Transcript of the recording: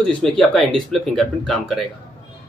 जिसमें कि आपका in display fingerprint काम करेगा।